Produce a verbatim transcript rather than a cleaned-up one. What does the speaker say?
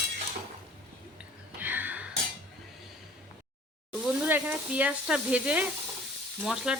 তো বন্ধুরা, এখানে পেঁয়াজটা ভেজে মশলা।